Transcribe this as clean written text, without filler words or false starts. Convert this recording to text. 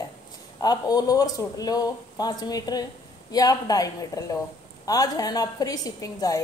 आप all over suit लो 5 metre या आप 2.5 मीटर लो, आज है ना फ्री शिपिंग जाए।